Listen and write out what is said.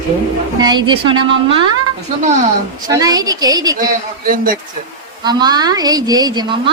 হ্যাঁ, এই যে সোনা মাম্মা, সোনা সোনা এইদিকে এইদিকে ট্রেন দেখছে। মামা, এই যে, এই যে মাম্মা।